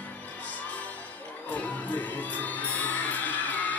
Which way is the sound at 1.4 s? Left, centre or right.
Left.